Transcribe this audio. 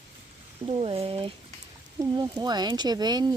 Ntuj, muaj muaj huab ntshe peb.